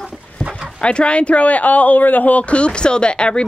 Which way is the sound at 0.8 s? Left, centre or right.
Left.